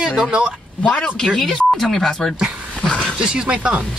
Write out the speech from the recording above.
I don't know. Why don't, can you just tell me your password? Just use my phone.